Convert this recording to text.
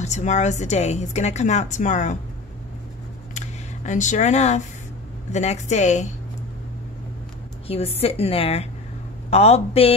Tomorrow's the day. He's going to come out tomorrow. And sure enough, the next day, he was sitting there, all big.